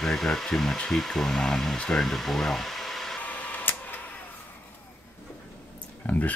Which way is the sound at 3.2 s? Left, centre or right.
Left.